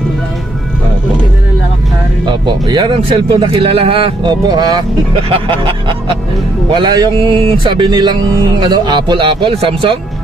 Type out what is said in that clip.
Opo. Kunti na lang lalakarin. Opo. Yan ang cellphone na kilala ha. Opo ha. Wala yung sabi nilang ano, Apple, Apple, Samsung.